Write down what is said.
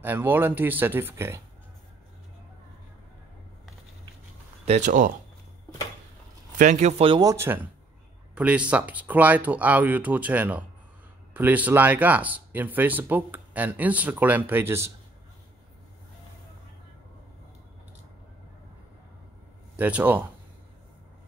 And warranty certificate. That's all. Thank you for your watching. Please subscribe to our YouTube channel. Please like us in Facebook and Instagram pages. That's all.